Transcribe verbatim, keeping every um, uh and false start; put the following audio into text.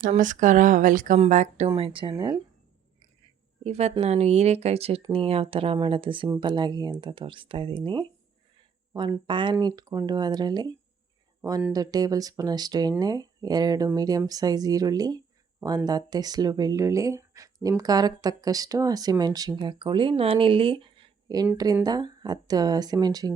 ನಮಸ್ಕಾರ, welcome back to my channel. ಇವತ್ತು ನಾನು ಹೀರೆಕಾಯಿ ಚಟ್ನಿ ಯಾವ ಥರ ಮಾಡೋದು ಸಿಂಪಲ್ಲಾಗಿ ಅಂತ ತೋರಿಸ್ತಾ ಇದ್ದೀನಿ. ಒಂದು ಪ್ಯಾನ್ ಇಟ್ಕೊಂಡು ಅದರಲ್ಲಿ ಒಂದು ಟೇಬಲ್ ಸ್ಪೂನಷ್ಟು ಎಣ್ಣೆ, ಎರಡು ಮೀಡಿಯಮ್ ಸೈಜ್ ಈರುಳ್ಳಿ, ಒಂದು ಹತ್ತು ಎಸಳು ಬೆಳ್ಳುಳ್ಳಿ, ನಿಮ್ಮ ಖಾರಕ್ಕೆ ತಕ್ಕಷ್ಟು ಹಸಿಮೆಣ್ಸಿನ್ಕಾಯಿ ಹಾಕ್ಕೊಳ್ಳಿ. ನಾನಿಲ್ಲಿ ಎಂಟರಿಂದ ಹತ್ತು ಹಸಿಮೆಣ್ಸಿನ್ಕಾಯಿ.